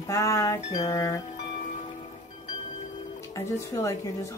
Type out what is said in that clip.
Back. I just feel like you're just